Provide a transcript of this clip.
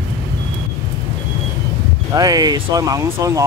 Đây, xôi mặn, xôi ngọt.